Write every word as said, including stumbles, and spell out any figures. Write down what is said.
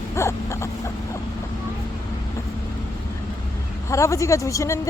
할아버지가 주시는데.